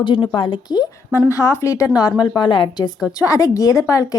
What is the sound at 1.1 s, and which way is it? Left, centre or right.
Speech, left.